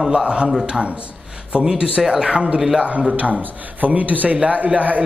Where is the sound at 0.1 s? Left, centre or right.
Right.